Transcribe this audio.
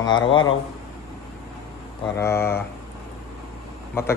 Araw-araw para.